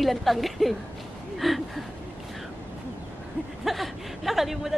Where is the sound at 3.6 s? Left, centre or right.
Centre.